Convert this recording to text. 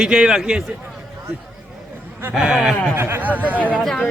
এইটাই বাকি আছে। হ্যাঁ।